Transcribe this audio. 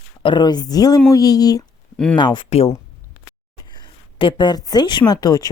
Розділимо її навпіл. Тепер цей шматочок.